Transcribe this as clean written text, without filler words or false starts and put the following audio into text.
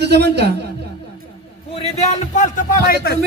जमन का? पुरी द्या आणि पालत पाडा इथं.